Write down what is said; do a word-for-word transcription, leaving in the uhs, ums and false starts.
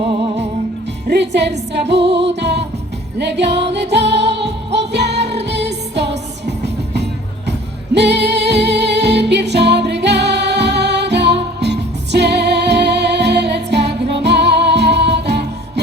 Rycerska buta, legiony to ofiarny stos. My, pierwsza brygada, strzelecka gromada.